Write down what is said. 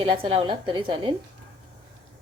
तेलाचा लावला तरी चालेल.